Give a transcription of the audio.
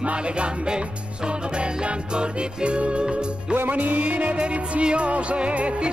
Ma le gambe sono belle ancora di più. Due manine deliziose ti